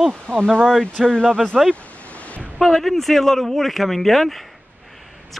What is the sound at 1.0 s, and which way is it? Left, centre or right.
Speech, centre.